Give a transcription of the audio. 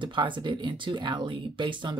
Deposited into Ally based on the